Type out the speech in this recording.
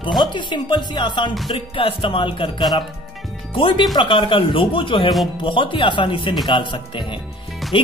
बहुत ही सिंपल सी आसान ट्रिक का इस्तेमाल कर कर आप कोई भी प्रकार का लोगो जो है वो बहुत ही आसानी से निकाल सकते हैं।